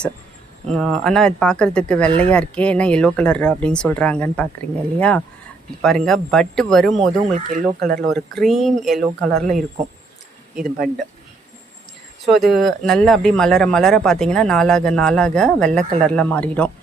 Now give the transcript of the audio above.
ஆனால் இது பார்க்குறதுக்கு வெள்ளையாக இருக்கே, என்ன எல்லோ கலர் அப்படின்னு சொல்கிறாங்கன்னு பார்க்குறீங்க இல்லையா? இது பாருங்கள், பட்டு வரும்போது உங்களுக்கு எல்லோ கலரில், ஒரு க்ரீம் எல்லோ கலரில் இருக்கும் இது பட்டு. ஸோ அது நல்லா அப்படியே மலர மலர பார்த்தீங்கன்னா நாளாக நாளாக வெள்ளை கலரில் மாறிடும்.